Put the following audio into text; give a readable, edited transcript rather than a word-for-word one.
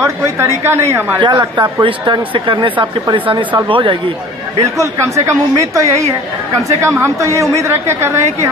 और कोई तरीका नहीं है हमारे। क्या लगता है आपको इस ढंग से करने से आपकी परेशानी सॉल्व हो जाएगी? बिल्कुल, कम से कम उम्मीद तो यही है। कम से कम हम तो ये उम्मीद रख के कर रहे हैं कि।